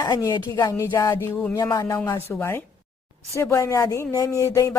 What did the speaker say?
အန္တရာယ်ထိခိုက်နေကြရသည်ဟု မြန်မာနှောင်းကဆိုပါတယ်။ စစ်ပွဲများသည် နယ်မြေသိမ်းပိုက်